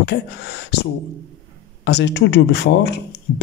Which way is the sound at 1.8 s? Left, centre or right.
Left.